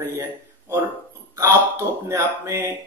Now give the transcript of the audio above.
रही है। और काप तो अपने आप में।